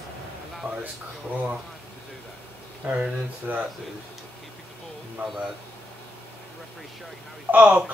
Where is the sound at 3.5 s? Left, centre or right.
Right.